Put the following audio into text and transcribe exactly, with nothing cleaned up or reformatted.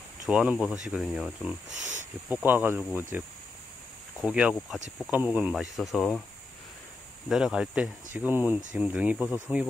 좋아하는 버섯이거든요. 좀 볶아가지고 이제 고기하고 같이 볶아 먹으면 맛있어서 내려갈 때, 지금은 지금 능이버섯, 송이버섯.